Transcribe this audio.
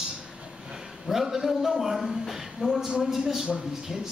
We're out in the middle of no one. No one's going to miss one of these kids.